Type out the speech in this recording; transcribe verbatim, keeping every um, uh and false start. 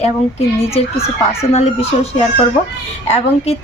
এবং কি নিজের কিছু পার্সোনালি বিষয় শেয়ার করব এবং কি।